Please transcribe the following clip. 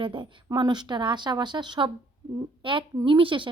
দেয়। মানুষটার আশা বাসা সব এক নিমিষে শেষ।